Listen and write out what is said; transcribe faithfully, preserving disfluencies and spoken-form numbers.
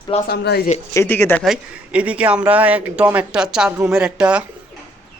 Plus আমরা এই যে এদিকে দেখাই, এদিকে আমরা একদম একটা চার রুমের একটা।